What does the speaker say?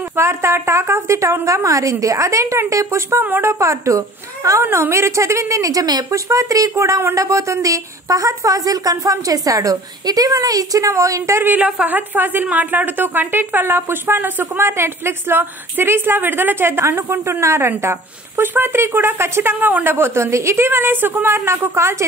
వార్త talk of the town గా మారింది. అదేంటంటే పుష్ప మూడో పార్టు. అవును, మీరు చదివింది నిజమే, పుష్ప 3 కూడా ఉండబోతుంది. ఫహద్ ఫాజిల్ కన్ఫర్మ్ చేశాడు. ఇటీవల ఇచ్చిన ఓ ఇంటర్వ్యూలో ఫహద్ ఫాజిల్ మాట్లాడుతూ కంటెంట్ వల్ల పుష్పను సుకుమార్ నెట్ఫ్లిక్స్ లో సిరీస్ లా విడుదల చేద్దాం అనుకుంటున్నారంట. పుష్ప 3 కూడా ఖచ్చితంగా ఉండబోతుంది. ఇటీవలే సుకుమార్ నాకు కాల్